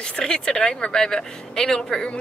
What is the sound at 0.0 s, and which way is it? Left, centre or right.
A woman's voice, left.